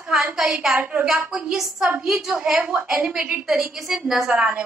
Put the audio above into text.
खान का ये कैरेक्टर हो गया, आपको ये सभी जो है वो एनिमेटेड तरीके से नजर आने।